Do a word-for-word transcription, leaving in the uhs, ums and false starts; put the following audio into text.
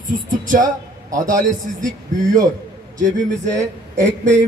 Sustukça adaletsizlik büyüyor. Cebimize, ekmeğimize.